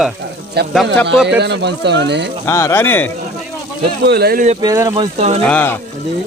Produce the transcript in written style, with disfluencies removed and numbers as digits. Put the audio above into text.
Thums Up. ఏదైనా పంచుతామని. రాని. చెప్పు, లైవ్లో చెప్పు, ఏదైనా పంచుతామని. అది.